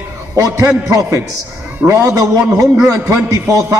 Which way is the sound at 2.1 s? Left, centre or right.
Right.